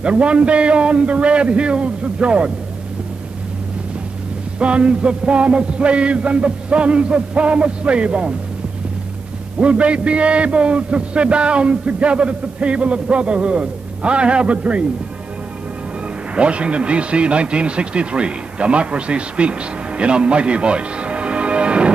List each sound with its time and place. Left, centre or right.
0.0 s a man's voice: right
4.6 s a man's voice: right
9.6 s a man's voice: right
16.3 s speech: right